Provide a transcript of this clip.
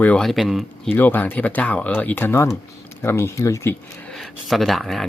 เวลเขาจะเป็นฮีโร่พลังเทพเจ้าอีเทอร์นอนแล้วก็มีฮิโรยุกิ ซาดะนะ